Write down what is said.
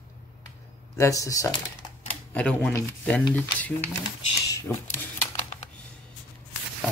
That's the side. I don't want to bend it too much. Oh.